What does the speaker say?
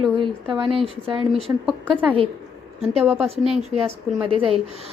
होईल तेव्हा ज्ञानशूचं ॲडमिशन पक्कंच आहे आणि तेव्हापासून ज्ञानशू या स्कूलमध्ये जाईल.